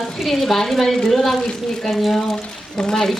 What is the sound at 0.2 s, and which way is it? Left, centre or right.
A woman's voice, centre.